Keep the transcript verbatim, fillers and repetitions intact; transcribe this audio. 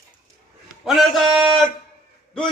Honour guard.